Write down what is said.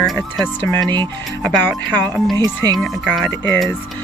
A testimony about how amazing God is.